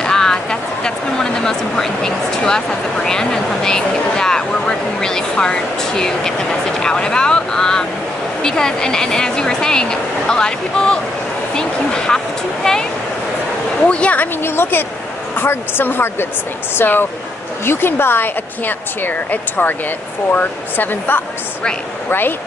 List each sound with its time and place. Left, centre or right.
0.0 s speech: centre
13.8 s speech: centre
14.2 s speech: left